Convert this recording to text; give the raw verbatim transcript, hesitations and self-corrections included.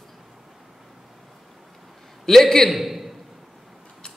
लेकिन।